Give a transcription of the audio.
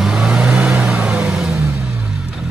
(no speech)